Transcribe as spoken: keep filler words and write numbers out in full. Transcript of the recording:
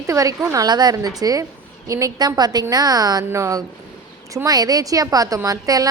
நேற்று வரைக்கும் நல்லா தான் இருந்துச்சு. இன்றைக்கி தான் பார்த்திங்கன்னா சும்மா எதேச்சியாக பார்த்தோம். மற்ற எல்லாம்.